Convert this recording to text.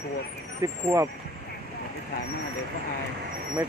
10 ขวบ ไปถ่ายหน้าเดี๋ยวก็อาย ไม่